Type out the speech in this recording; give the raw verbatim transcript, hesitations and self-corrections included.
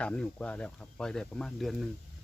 สามนิ้วกว่าแล้วครับปล่อยได้ประมาณเดือนหนึ่ง